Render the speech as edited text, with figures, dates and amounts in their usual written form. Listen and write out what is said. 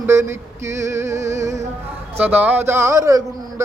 സദാചാര.